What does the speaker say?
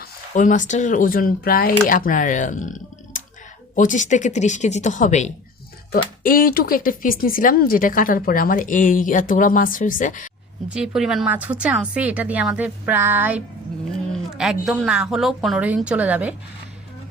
ওই মাছটার ওজন প্রায় আপনার 25 থেকে 30 কেজি তো হবেই। তো এইটুকু একটা পিস নিয়েছিলাম, যেটা কাটার পরে আমার এই এতগুলো মাছ হয়েছে। যে পরিমাণ মাছ হচ্ছে আনছি, এটা দিয়ে আমাদের প্রায় একদম না হলেও 15 দিন চলে যাবে।